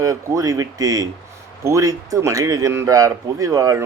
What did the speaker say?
கூறிவிட்டு பூரித்து மகிழ்கின்றார் புவி வாழும்.